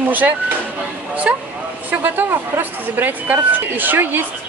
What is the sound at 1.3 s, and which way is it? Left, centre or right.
A man's voice, right.